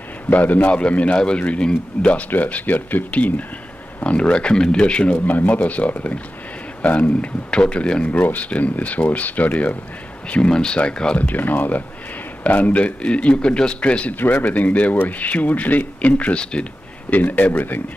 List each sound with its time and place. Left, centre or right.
0.3 s a man's voice: left
2.3 s a man's voice: left
5.2 s a man's voice: left
8.2 s a man's voice: left
11.1 s a man's voice: left
14.1 s speech: left
17.1 s speech: left